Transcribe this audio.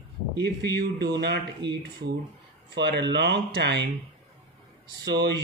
If you do not eat food for a long time, so